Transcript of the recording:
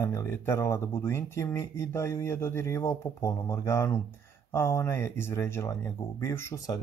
Anel je terala da budu intimni i da ju je dodirivao po polnom organu, a ona je izvređala njegovu bivšu. Sad.